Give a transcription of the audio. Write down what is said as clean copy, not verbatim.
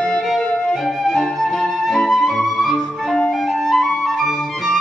(no speech)